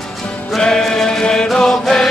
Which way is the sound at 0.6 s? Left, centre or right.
Centre.